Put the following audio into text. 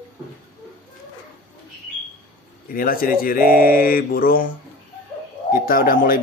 Inilah ciri-ciri burung kita udah mulai.